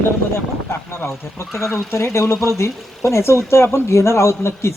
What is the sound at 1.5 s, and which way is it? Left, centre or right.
Speech, left.